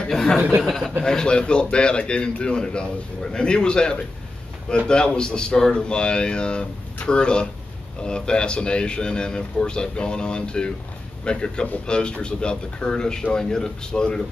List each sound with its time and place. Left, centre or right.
0.1 s speech: centre